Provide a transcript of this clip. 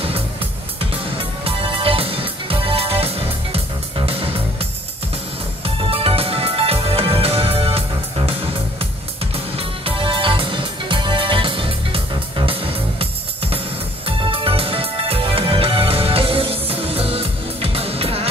(no speech)